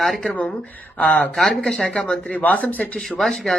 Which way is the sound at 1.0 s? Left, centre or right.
Left.